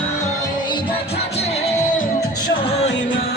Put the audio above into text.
এই ব্যথা যে সয় না।